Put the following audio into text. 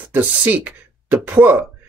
the sick, the poor.